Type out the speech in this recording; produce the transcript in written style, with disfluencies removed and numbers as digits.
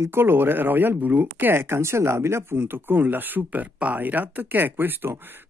Il colore Royal Blue, che è cancellabile appunto con la Super Pirate, che è questo